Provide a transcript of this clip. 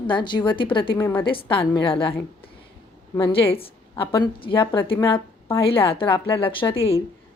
जीवती प्रतिमेमध्ये स्थान मिळालं आहे. म्हणजेच आपण या प्रतिमा पाहिल्या तर आपल्या लक्षात येईल.